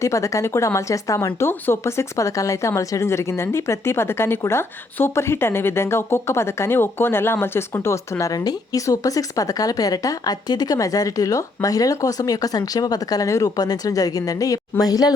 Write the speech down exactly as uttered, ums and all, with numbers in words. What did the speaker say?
ప్రతి పథకాన్ని కూడా అమలు చేస్తామంటూ సూపర్ సిక్స్ పథకాలను అయితే అమలు చేయడం జరిగిందండి. ప్రతి పథకాన్ని కూడా సూపర్ హిట్ అనే విధంగా ఒక్కొక్క పథకాన్ని ఒక్కో నెల అమలు చేసుకుంటూ వస్తున్నారండి. ఈ సూపర్ సిక్స్ పథకాల పేరిట అత్యధిక మెజారిటీలో మహిళల కోసం ఈ యొక్క సంక్షేమ పథకాలు అనేవి రూపొందించడం జరిగిందండి. మహిళలు.